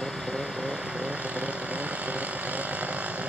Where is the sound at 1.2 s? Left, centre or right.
Right.